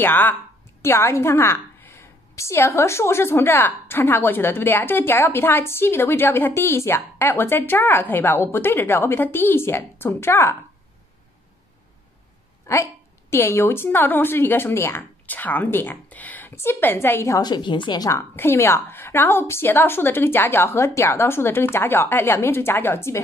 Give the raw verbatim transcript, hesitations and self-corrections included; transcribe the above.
点儿点儿，你看看，撇和竖是从这儿穿插过去的，对不对？这个点儿要比它起笔的位置要比它低一些。哎，我在这儿可以吧？我不对着这儿，我比它低一些，从这儿，哎，点由轻到重是一个什么点？长点，基本在一条水平线上，看见没有？然后撇到竖的这个夹角和点儿到竖的这个夹角，哎，两边这个夹角基本。